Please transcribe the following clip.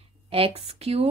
X cube.